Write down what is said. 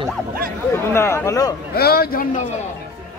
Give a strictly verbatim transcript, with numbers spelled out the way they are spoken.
না ভালো।